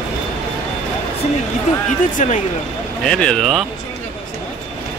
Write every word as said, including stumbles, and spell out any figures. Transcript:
ಇದು ಇದು ಚೆನ್ನಾಗಿದೆ. ಏನ್ರಿ ಅದು?